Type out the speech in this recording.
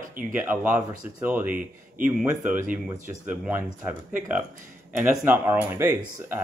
You get a lot of versatility even with those, even with just the one type of pickup. And that's not our only bass.